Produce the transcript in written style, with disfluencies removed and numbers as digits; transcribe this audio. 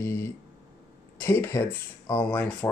The Tapeheads online